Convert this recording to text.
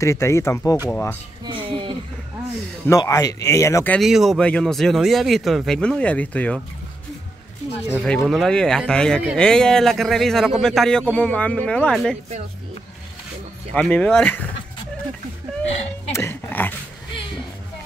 Triste ahí tampoco, va. No, ay, ella lo que dijo, ve, yo no sé, yo no había visto, en Facebook no había visto yo. En Facebook no la vi, hasta ella es la que revisa los comentarios, como a mí me vale. Pero sí, demasiado. A mí me vale.